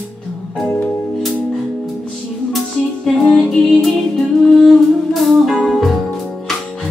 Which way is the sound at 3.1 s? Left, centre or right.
Centre.